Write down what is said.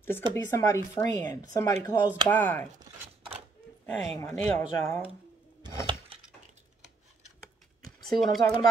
This could be somebody's friend, somebody close by. Dang, my nails, y'all. See what I'm talking about?